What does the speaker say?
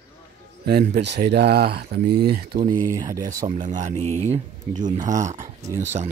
Nen Bethsaida tami tuni hade 15 ni June ha zingsang.